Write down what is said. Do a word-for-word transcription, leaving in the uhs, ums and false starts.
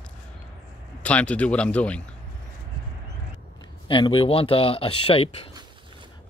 Time to do what I'm doing. And we want a, a shape.